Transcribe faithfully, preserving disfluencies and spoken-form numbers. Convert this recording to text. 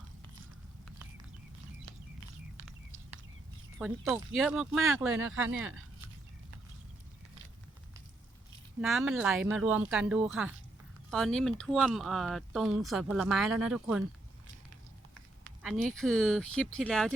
ฝนตกเยอะมากๆเลยนะคะเนี่ย น้ำมันไหลมารวมกันดูค่ะ ตอนนี้มันท่วมเอ่อตรงสวนผลไม้แล้วนะทุกคน อันนี้คือคลิปที่แล้ว